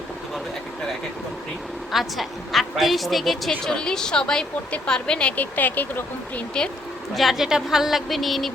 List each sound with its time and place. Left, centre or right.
1.9 s a woman's voice: centre
5.4 s speech: left
7.1 s a woman's voice: centre